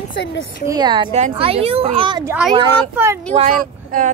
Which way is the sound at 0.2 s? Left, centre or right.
Left.